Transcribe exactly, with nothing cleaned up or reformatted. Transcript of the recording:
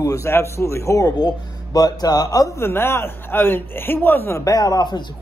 Was absolutely horrible. But uh, other than that, I mean, he wasn't a bad offensive